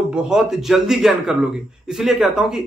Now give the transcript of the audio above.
बहुत जल्दी गेन कर लोगे। इसलिए कहता हूं कि